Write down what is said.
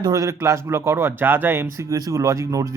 ধরে ধরে ক্লাসগুলো করো, আর যা যা MCQ SCQ logic notes.